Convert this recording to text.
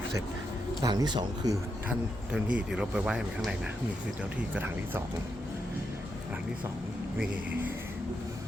เสร็จกระถางที่สองคือท่านเจ้าที่เดี๋ยวเราไปไหว้กันข้างในนะนี่คือเจ้าที่กระถางที่สอง กระถางที่สองนี่